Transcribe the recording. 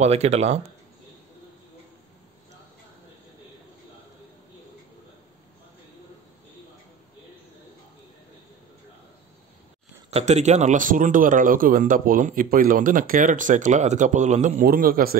வதக்கிடலாம். கத்திரிக்காய் நல்லா சுருண்டு வர அளவுக்கு வெந்தால் போதும். இப்போ இதில் வந்து நான் கேரட் சேர்க்கல, அதுக்கப்புறம் வந்து முருங்கைக்காய்.